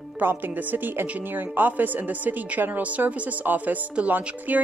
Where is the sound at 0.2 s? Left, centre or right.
Right.